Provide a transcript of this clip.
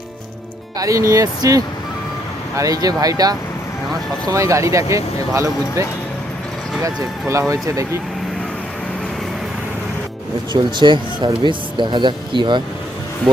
গাড়ি নিয়ে এসেছি, আর এই যে ভাইটা আমার সবসময় গাড়ি দেখে, এ ভালো বুঝবে। ঠিক আছে, খোলা হয়েছে, দেখি চলছে সার্ভিস, দেখা যাক কি হয়।